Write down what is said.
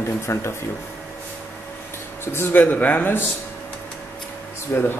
In front of you. So this is where the RAM is, this is where the